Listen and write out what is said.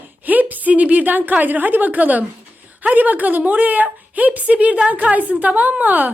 Hepsini birden kaydır. Hadi bakalım. Hadi bakalım oraya hepsi birden kaysın, tamam mı?